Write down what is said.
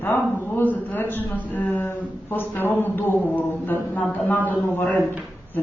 Було затверджено по старому договору, надано в оренду.